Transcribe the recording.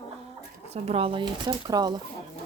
Забрала яйце, вкрала.